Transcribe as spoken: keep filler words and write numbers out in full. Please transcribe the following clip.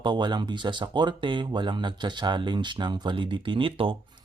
Walang bisa sa korte, walang nagcha-challenge ng validity nito.